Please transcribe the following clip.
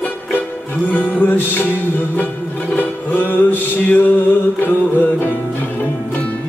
麗しの星をとわに。